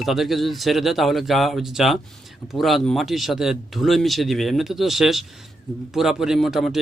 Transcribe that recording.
তাদেরকে যদি ছেড়ে দেয় তাহলে গা যা পুরা মাটির সাথে ধুলোয় মিশিয়ে দিবে। এমনিতে তো শেষ, পুরাপুরি মোটামুটি।